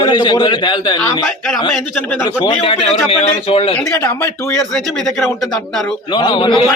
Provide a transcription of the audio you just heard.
Police enquiry తేలుతాయి అన్ని. ఆ అమ్మాయి, కానీ అమ్మాయి ఎందుకు చనిపోయింది అనుకో మీ ఒపీనియన్ ఫోన్ data ఎవరు చెప్పండి. మేము చూడలేదు. ఎందుకంటే అమ్మాయి 2 ఇయర్స్ నుంచి మీ దగ్గర ఉంటుంది అంటున్నారు. No.